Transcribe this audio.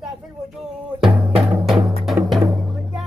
في الوجود.